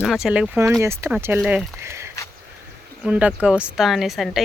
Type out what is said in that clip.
మా చెల్లెకి ఫోన్ చేస్తే మా చెల్లె ఉండక్క వస్తా అనేసి అంటే.